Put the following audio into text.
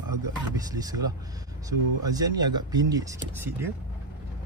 Agak lebih selesa lah. So Axia ni agak pendek sikit seat dia.